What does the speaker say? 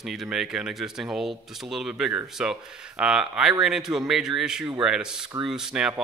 Need to make an existing hole just a little bit bigger. So I ran into a major issue where I had a screw snap